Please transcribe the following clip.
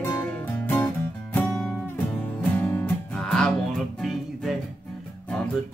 I want to be there on the